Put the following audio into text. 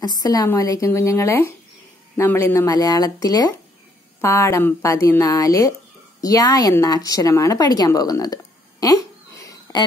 അസ്സലാമു അലൈക്കും കുഞ്ഞുങ്ങളെ. നമ്മളിന്ന് മലയാളത്തില് പാഠം 14 യാ എന്ന അക്ഷരമാണ് പഠിക്കാൻ പോകുന്നത്.